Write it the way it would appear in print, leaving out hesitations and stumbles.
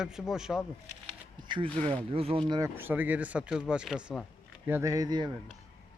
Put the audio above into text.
Hepsi boş abi. 200 liraya alıyoruz, 10 liraya kuşları geri satıyoruz başkasına. Ya da hediye veriyoruz.